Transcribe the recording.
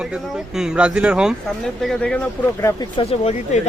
ব্রাজিলের হোম। সামনের থেকে দেখে নাও, পুরো গ্রাফিক্স আছে বডিতে। এটা।